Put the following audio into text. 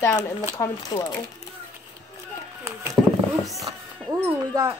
Down in the comments below. Oops. Ooh, we got